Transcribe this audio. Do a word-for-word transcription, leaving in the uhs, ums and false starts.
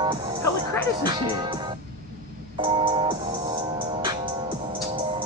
Hella credits and shit.